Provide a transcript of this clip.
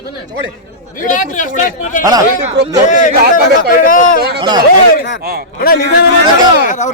ಅಣ್ಣ. ಅಣ್ಣ.